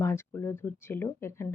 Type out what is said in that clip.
মাছগুলো ধুচ্ছিল। এখানটা।